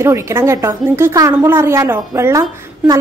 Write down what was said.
ഒഴിക്കണം കേട്ടോ. നിങ്ങൾക്ക് കാണുമ്പോൾ അറിയാലോ, വെള്ളം നല്ല